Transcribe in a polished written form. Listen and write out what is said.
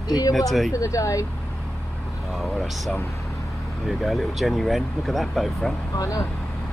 Dignity. For the day. Oh, what a song. There you go, little Jenny Wren. Look at that boat front. I know.